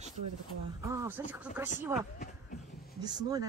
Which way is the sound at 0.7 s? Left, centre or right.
Centre.